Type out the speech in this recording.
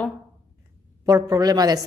Por problema de